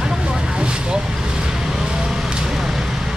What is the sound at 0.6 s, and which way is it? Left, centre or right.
Vehicle, right.